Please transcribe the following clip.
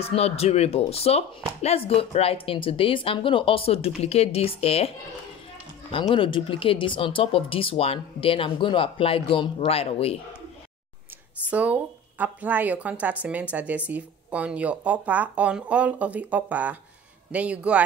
It's not durable. So let's go right into this. I'm going to also duplicate this here. I'm going to duplicate this on top of this one. Then I'm going to apply gum right away. So apply your contact cement adhesive on your upper, on all of the upper. Then you go